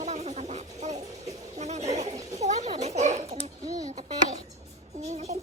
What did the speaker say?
บ้านมาทำความสะอาดก็เลย มานั่งตรงนี้แหละถือว่าผ่านนะสวยมากสวยมากต่อไป นี่น้องเป็น